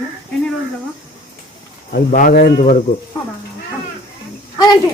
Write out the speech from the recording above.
ఎన్ని రోజులవా? అది బాగా అయ్యేంత వరకు.